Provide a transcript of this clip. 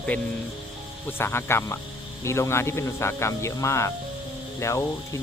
เป็นอุตสาหกรรมอ่ะมีโรงงานที่เป็นอุตสาหกรรมเยอะมาก แล้วที